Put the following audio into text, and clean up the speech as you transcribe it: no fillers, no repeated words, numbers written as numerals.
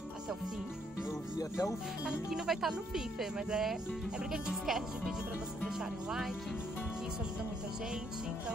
Até o fim. Eu vi até o fim. Aqui não vai estar no fim, Fê, mas é porque a gente esquece de pedir pra vocês deixarem o like, que isso ajuda muita gente. Então.